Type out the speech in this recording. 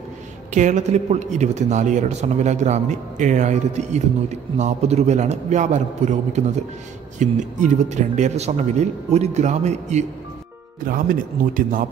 കേരളത്തിലിപ്പോൾ 24 carrot സ്വർണ്ണവില ഗ്രാമിന് 7240 രൂപയിലാണ് വ്യാപാരം പുരോഗമിക്കുന്നത്. ഇന്ന് 22 ക്യാരറ്റ് സ്വർണ്ണവിലയിൽ ഒരു ഗ്രാമിന് 140.